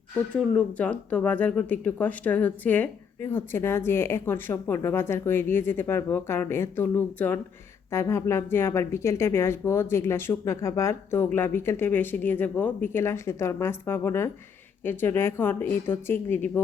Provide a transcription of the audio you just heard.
প্রচুর লোকজন, তো বাজার করতে একটু কষ্ট হচ্ছে। মনে হচ্ছে না যে এখন সম্পূর্ণ বাজার করে নিয়ে যেতে পারবো, কারণ এত লোকজন। তাই ভাবলাম যে আবার বিকেল টাইমে আসবো, যেগুলা শুকনা খাবার তো ওগুলা বিকেল টাইমে এসে নিয়ে যাব। বিকেল আসলে তো আর মাছ পাবো না, এর জন্য এখন এই তো চিংড়ি নিব।